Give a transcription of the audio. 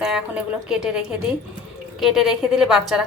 তাই এখন এগুলো কেটে রেখে দিই। কেটে রেখে দিলে বাচ্চারা